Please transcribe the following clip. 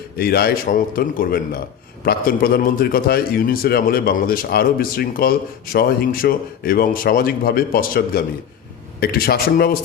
এই রায় সমর্থন করবেন না। প্রাক্তন প্রধানমন্ত্রীর কথায়, ইউনূসের আমলে বাংলাদেশ আরও বিশৃঙ্খল, সহিংস এবং সামাজিকভাবে পশ্চাৎগামী। একটি শাসন ব্যবস্থা।